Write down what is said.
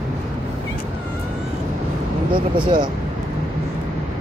Nandun na ba siya?